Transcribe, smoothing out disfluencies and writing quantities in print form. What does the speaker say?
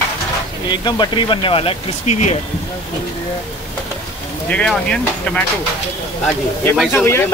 ये एकदम बटरी बनने वाला है, क्रिस्पी भी है। ये गया ऑनियन, टमाटो। हाँ जी, ये कौन सा भैया?